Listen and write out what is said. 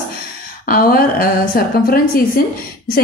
Our circumference is in